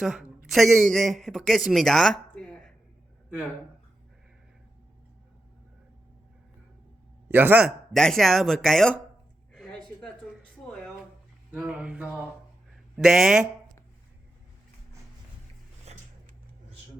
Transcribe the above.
책임 이제 해보겠습니다. 네. 예. 여섯 날씨 알아볼까요? 날씨가 좀 추워요. 네, 감사합니다. 네. 무슨.